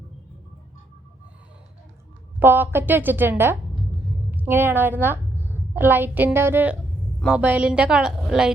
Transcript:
Pocket വെച്ചിട്ടുണ്ട്. ഇങ്ങനെയാണ് വരുന്ന ലൈറ്റിന്റെ ഒരു മൊബൈലിന്റെ കള.